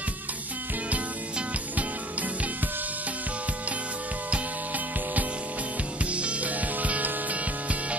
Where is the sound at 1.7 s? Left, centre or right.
Right.